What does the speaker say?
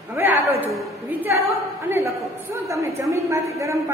હવે આગળ જુઓ, વિચારો અને લખો. શું તમે જમીનમાંથી ગરમ